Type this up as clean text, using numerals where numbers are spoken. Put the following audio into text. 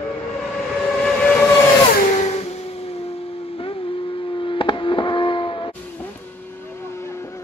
(no speech)